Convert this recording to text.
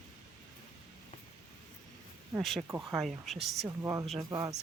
No się kochają wszyscy. Boże, Boże.